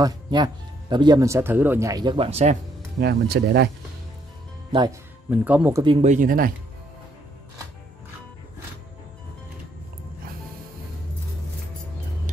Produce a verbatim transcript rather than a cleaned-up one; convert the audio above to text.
Thôi nha. Rồi bây giờ mình sẽ thử độ nhạy cho các bạn xem nha. Mình sẽ để đây. Đây, mình có một cái viên bi như thế này.